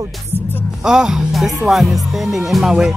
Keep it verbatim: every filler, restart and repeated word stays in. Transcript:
Oh, this one is standing in my way.